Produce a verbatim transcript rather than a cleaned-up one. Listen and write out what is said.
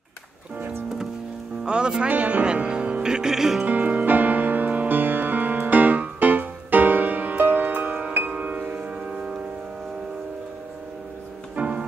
All the fine young men.